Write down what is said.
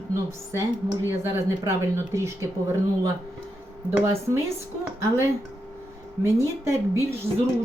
Все. Може, я зараз неправильно трішки повернула до вас миску, але мені так більш зручно.